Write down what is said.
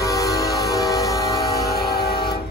(no speech)